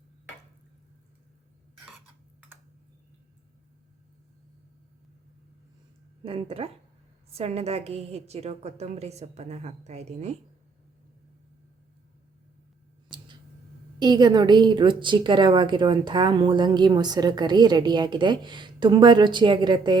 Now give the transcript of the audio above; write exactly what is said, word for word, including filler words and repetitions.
ನಂತರ ಸಣ್ಣದಾಗಿ ಹೆಚ್ಚಿರೋ ಕೊತ್ತಂಬರಿ ಸೊಪ್ಪನ್ನು ಹಾಕ್ತಾಯಿದ್ದೀನಿ. ಈಗ ನೋಡಿ, ರುಚಿಕರವಾಗಿರುವಂಥ ಮೂಲಂಗಿ ಮೊಸರು ಕರಿ ರೆಡಿಯಾಗಿದೆ. ತುಂಬ ರುಚಿಯಾಗಿರುತ್ತೆ.